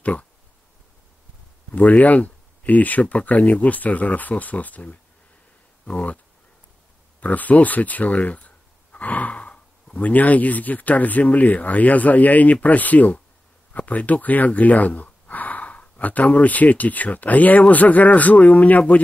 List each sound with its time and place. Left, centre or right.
0.0 s a sound: left
1.7 s speech: left
7.2 s speech: left